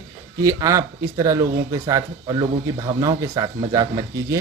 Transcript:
कि आप इस तरह लोगों के साथ और लोगों की भावनाओं के साथ मजाक मत कीजिए।